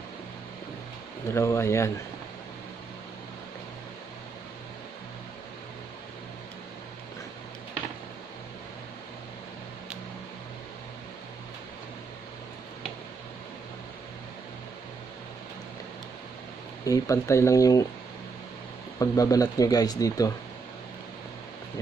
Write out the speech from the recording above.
Dalawa, yan. Ipantay lang yung pagbabalat nyo guys dito.